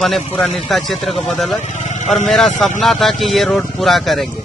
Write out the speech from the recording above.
बने पूरा निरसा क्षेत्र को बदौलत। और मेरा सपना था कि ये रोड पूरा करेंगे।